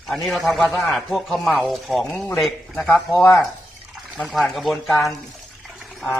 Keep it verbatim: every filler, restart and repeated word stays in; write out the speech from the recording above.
อันนี้เราทำความสะอาดพวกเขม่าของเหล็กนะครับ เพราะว่า มันผ่านกระบวนการ อ่า